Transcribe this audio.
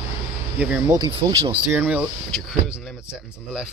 You have your multifunctional steering wheel with your cruise and limit settings on the left.